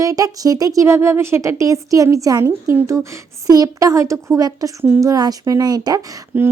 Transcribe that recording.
তো এটা খেতে কীভাবে হবে সেটা টেস্টি আমি জানি, কিন্তু শেপটা হয়তো খুব একটা সুন্দর আসবে না এটার।